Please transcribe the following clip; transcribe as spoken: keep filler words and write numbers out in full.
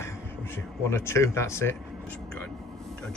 One or two, that's it. Just got a